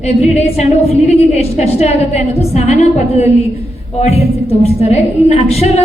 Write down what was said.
Every day standard of ಲಿವಿಂಗಿಗೆ ಎಷ್ಟು ಕಷ್ಟ ಆಗುತ್ತೆ ಅನ್ನೋದು ಸಹನಾ ಪದದಲ್ಲಿ ಆಡಿಯನ್ಸಿಗೆ ತೋರಿಸ್ತಾರೆ. ಇನ್ನು ಅಕ್ಷರ.